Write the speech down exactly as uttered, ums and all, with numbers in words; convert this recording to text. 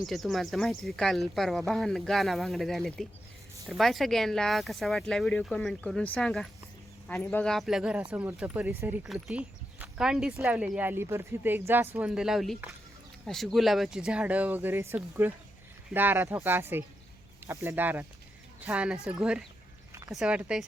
तुम्हाला तर माहिती, काल परवा भान गाणा भांगडे झाले ती. तर बाय सगळ्यांना. कसा वाटला व्हिडिओ कमेंट करून सांगा. आणि बघा आपल्या घरासमोरचा परिसर, इकडं ती कांडीच लावलेली आली, परत तिथं एक जास्वंद लावली, अशी गुलाबाची झाडं वगैरे सगळं दारात. हो का, असं आहे आपल्या दारात छान असं घर. कसं वाटतंय?